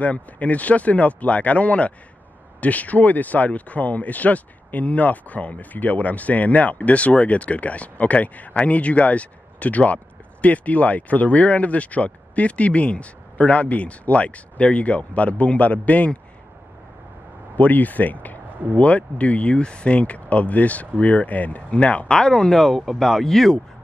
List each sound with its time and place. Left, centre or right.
0.0 s speech: left
17.6 s speech: left; by 23.6 s centre